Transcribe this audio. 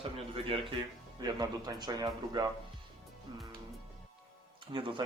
Następnie dwie gierki, jedna do tańczenia, druga nie do tańczenia.